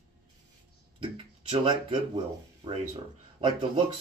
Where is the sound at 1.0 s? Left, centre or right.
Right.